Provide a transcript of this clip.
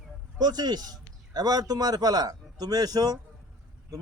25। এবার তোমার পালা, তুমি এসো।